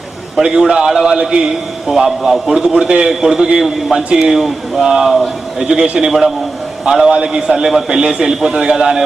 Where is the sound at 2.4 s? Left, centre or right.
Centre.